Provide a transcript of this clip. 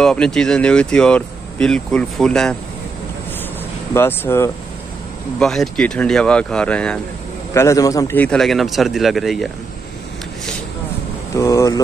अपनी चीज़ें ली हुई थी और बिल्कुल फुल हैं, बस बाहर की ठंडी हवा खा रहे हैं। पहले तो मौसम ठीक था लेकिन अब सर्दी लग रही है। तो।